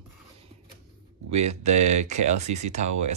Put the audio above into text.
With the KLCC Tower.